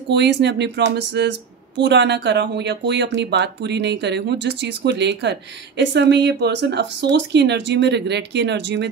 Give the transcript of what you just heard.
कोई इसने अपनी प्रोमिसेस पूरा ना करा हो या कोई अपनी बात पूरी नहीं करे हो, जिस चीज़ को लेकर इस समय ये पर्सन अफसोस की एनर्जी में, रिग्रेट की एनर्जी में।